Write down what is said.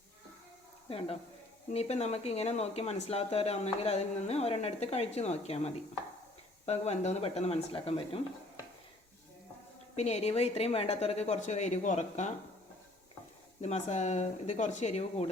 ഇത് കണ്ടോ? ഇനിയിപ്പം നമുക്കിങ്ങനെ നോക്കി മനസ്സിലാത്തവരാണെങ്കിൽ അതിൽ നിന്ന് ഒരെണ്ണം എടുത്ത് കഴിച്ച് നോക്കിയാൽ മതി. അപ്പോൾ നമുക്ക് വെന്തോന്ന് പെട്ടെന്ന് മനസ്സിലാക്കാൻ പറ്റും. പിന്നെ എരിവ് ഇത്രയും വേണ്ടാത്തവർക്ക് കുറച്ച് എരിവ് കുറക്കാം. ഇത് കുറച്ച് എരിവ് കൂടുതൽ.